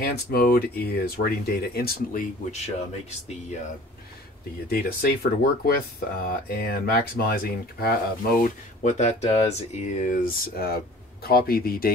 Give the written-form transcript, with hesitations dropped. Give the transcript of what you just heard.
Enhanced mode is writing data instantly, which makes the data safer to work with, and maximizing mode, what that does is copy the